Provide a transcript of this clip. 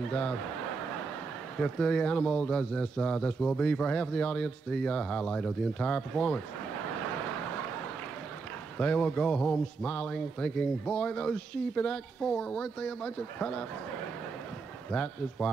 And if the animal does this, this will be, for half of the audience, the highlight of the entire performance. They will go home smiling, thinking, boy, those sheep in Act 4, weren't they a bunch of cut-ups? That is why.